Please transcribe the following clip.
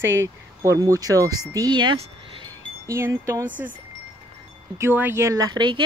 Por muchos días. Y entonces yo ayer la regué.